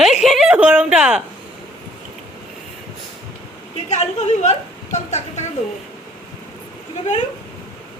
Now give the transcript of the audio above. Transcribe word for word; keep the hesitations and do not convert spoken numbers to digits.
এই খেয়ে নিল গরমটা। কে কে আলু খাবি বল, তাহলে টাকা টাকা দেবো। তুই খাবি আলু?